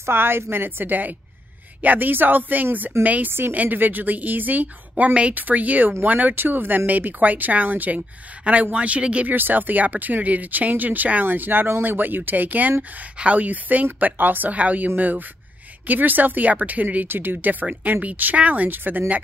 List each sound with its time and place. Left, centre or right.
0.0 s a woman's voice: right
3.3 s a woman's voice: right
3.5 s speech: right
8.7 s speech: right
9.3 s speech: right